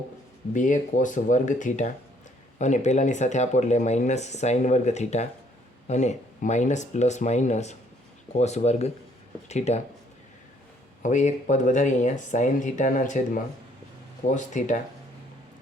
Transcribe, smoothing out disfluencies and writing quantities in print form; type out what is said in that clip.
બે કોસ વર્ગ થીટા અને પહેલાંની સાથે આપો એટલે માઇનસ સાઇન વર્ગ થીટા અને minus plus minus cos વર્ગ થીટા. હવે એક પદ વધારી અહીંયા, સાઇન થીટાના છેદમાં કોસ થીટા.